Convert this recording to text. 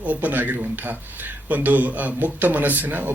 Open ಆಗಿರುವಂತಹ ಒಂದು ಮುಕ್ತ ಮನಸ್ಸಿನ.